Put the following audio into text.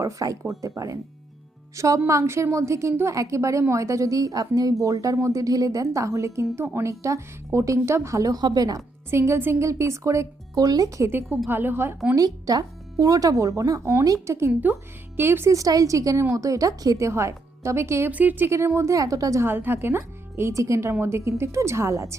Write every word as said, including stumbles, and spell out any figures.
Fry করতে পারেন। সব মাংসের মধ্যে কিন্তু একেবারে ময়দা যদি আপনি ওই বোলটার মধ্যে ঢেলে দেন, তাহলে কিন্তু অনেকটা কোটিংটা ভালো হবে না। Single single piece করে করলে খেতে খুব ভালো হয়। অনেকটা, পুরোটা বলবো না, অনেকটা কিন্তু কেএফসি স্টাইল চিকেনের মতো এটা খেতে হয়। তবে কেএফসির চিকেনের মধ্যে এতটা ঝাল থাকে না, এই চিকেনটার মধ্যে কিন্তু একটু ঝাল আছে।